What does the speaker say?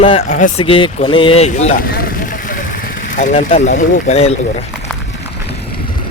ಆಸೆಗೆ ಕೊನೆಯೇ ಇಲ್ಲ, ಹಂಗಂತ ನಮಗೂ ಕೊನೆ ಇಲ್ಲ ಗುರು.